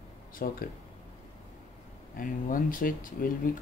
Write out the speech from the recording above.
socket, and one switch will be